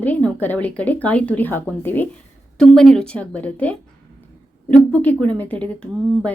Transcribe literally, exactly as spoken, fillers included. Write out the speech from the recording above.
ಅಂದರೆ ನಾವು ಕರಾವಳಿ ಕಡೆ ಕಾಯಿ ತುರಿ ಹಾಕೊತೀವಿ, ತುಂಬಾ ರುಚಿಯಾಗಿ ಬರುತ್ತೆ. ರುಬ್ಬೋಕ್ಕೆ ಕೂಡ ಮೆಥಡ್ ಇದೆ ತುಂಬ.